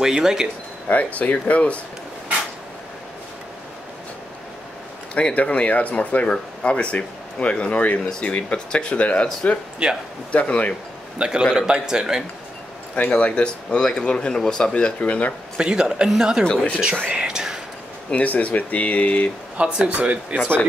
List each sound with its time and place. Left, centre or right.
0.0 s a man's voice: centre
0.8 s speech: left
5.3 s speech: left
9.8 s a man's voice: centre
10.3 s speech: left
11.1 s a man's voice: right
13.2 s speech: left
15.5 s a man's voice: centre
16.4 s speech: left
17.1 s speech: centre
18.1 s speech: left
19.5 s speech: right